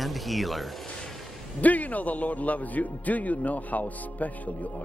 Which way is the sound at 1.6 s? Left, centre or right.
Left.